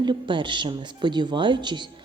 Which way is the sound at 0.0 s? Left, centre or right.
Right.